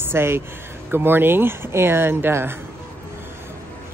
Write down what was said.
Say good morning and.